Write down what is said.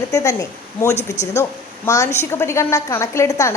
തന്നെ മോചിപ്പിച്ചിരുന്നു. മാനുഷിക പരിഗണന കണക്കിലെടുത്താണ്.